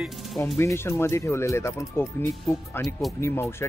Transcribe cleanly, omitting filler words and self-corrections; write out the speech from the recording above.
कॉम्बिनेशनमध्ये ठेवलेले आहेत आपण, कोकणी कुक आणि कोकणी मावशा.